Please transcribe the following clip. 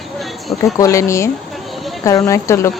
ওকে কোলে নিয়ে, কারণ ও একটা লোক।